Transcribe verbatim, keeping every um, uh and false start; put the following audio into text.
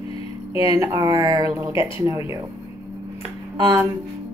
in our little get to know you. Um,